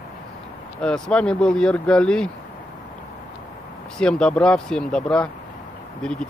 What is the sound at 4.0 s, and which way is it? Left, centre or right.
Speech, centre.